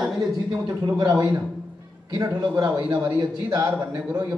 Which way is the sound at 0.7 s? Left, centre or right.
Right.